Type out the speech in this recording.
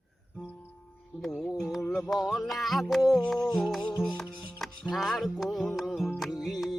বলবো না গো আর কোনো।